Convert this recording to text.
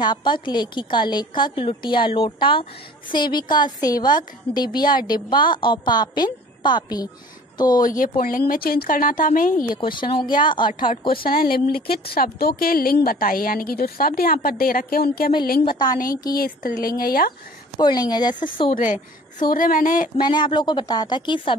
अध्यापक, लेखिका लेखक, लुटिया लोटा, सेविका सेवक, डिबिया डिब्बा और पापिन पापी। तो ये पुल्लिंग में चेंज करना था हमें, ये क्वेश्चन हो गया। और थर्ड क्वेश्चन है, निम्नलिखित शब्दों के लिंग बताइए, यानी कि जो शब्द यहाँ पर दे रखे हैं उनके हमें लिंग बताने हैं कि ये स्त्रीलिंग है या पुल्लिंग है। जैसे सूर्य, सूर्य मैंने आप लोगों को बताया था कि सभी